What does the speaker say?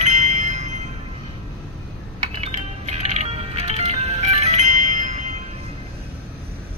(no speech)